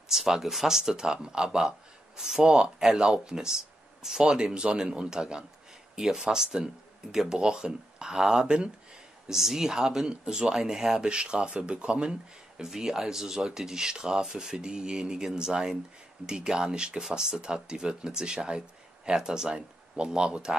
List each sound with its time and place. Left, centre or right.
0.1 s speech: centre
1.6 s a sound: centre
2.4 s speech: right
9.3 s speech: centre
11.0 s speech: right
12.1 s speech: centre